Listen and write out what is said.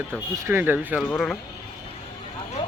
তো পুষ্করিণীটা বিশাল বড় না?